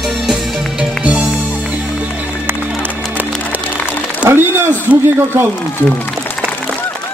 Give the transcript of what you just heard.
Alina z Długiego Kątu.